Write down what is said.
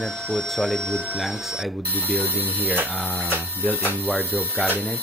Not put solid wood planks. I would be building here built-in wardrobe cabinet.